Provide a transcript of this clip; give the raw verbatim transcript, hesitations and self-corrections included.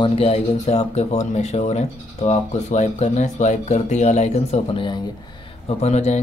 के आइकन से आपके फ़ोन में शो हो रहे हैं, तो आपको स्वाइप करना है। स्वाइप करते ही all icon open हो जाएंगे। ओपन हो जाएंगे।